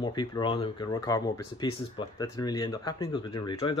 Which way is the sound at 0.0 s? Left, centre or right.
Centre.